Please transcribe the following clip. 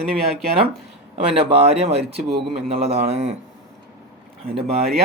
വ്യാഖ്യാനം അവന്റെ ഭാര്യ മരിച്ചു പോകും എന്നുള്ളതാണ്. അവന്റെ ഭാര്യ.